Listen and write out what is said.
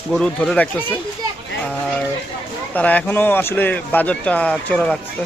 গরু ধরে রাখতেছে, আর তারা এখনো আসলে বাজারটা চড়া রাখতে।